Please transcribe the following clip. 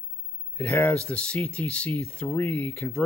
It has the CTC3 converter.